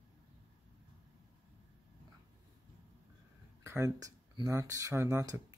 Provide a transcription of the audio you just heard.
Try not to.